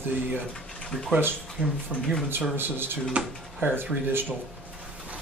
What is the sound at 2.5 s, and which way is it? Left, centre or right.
Speech, right.